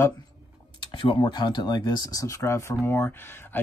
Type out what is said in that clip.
If you want more content like this, subscribe for more. I